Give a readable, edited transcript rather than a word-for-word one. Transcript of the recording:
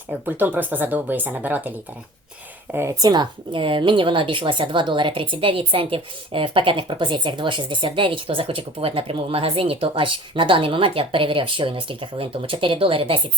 Пультом просто задовбуєшся набирати літери. Ціна. Мені вона обійшлася 2 долари 39 центів. В пакетних пропозиціях 2,69. Хто захоче купувати напряму в магазині, то аж на даний момент, я перевіряв щойно кілька хвилин тому, 4 долари 10.